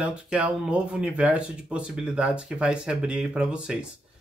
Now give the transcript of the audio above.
Tanto que é um novo universo de possibilidades que vai se abrir aí para vocês.